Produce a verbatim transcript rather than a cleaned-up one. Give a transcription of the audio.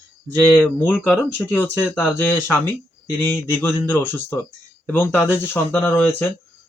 যে মূল কারণ সেটি হচ্ছে তার যে স্বামী, তিনি দীর্ঘদিন ধরে অসুস্থ এবং তাদের যে সন্তানরা রয়েছেন।